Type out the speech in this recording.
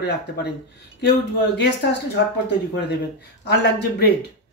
রাখতে পারেন। কেউ গেস্ট আসলে ঝটপট তৈরি করে দেবেন। আর লাগছে ব্রেড।